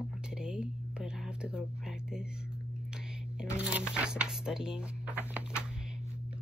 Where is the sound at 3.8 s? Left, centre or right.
Centre.